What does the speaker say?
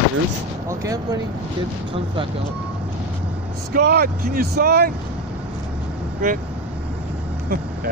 Bruce. I'll get when he comes back out. Scott, can you sign? Great.